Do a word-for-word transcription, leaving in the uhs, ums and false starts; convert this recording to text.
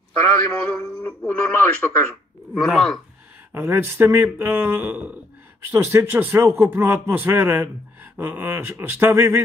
Radimo u normali, što kažem. Normalno. Da. Recite mi, što se tiče sveukupno atmosfere, šta vi vidite?